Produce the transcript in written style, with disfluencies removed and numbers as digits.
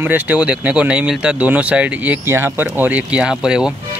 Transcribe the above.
Rest है वो देखने को नहीं मिलता, दोनों साइड, एक यहाँ पर और एक यहाँ पर है वो।